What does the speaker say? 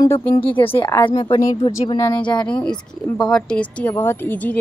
To Pinky कैसे आज मैं पनीर भुर्जी बनाने जा रही हूँ। इसकी बहुत टेस्टी और बहुत इजी।